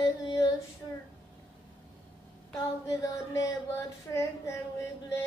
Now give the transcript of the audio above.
We used to talk with our neighbors, friends, and we play.